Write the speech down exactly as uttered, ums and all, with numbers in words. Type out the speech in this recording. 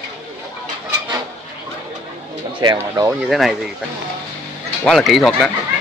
Bánh xèo mà đổ như thế này thì quá là kỹ thuật đó.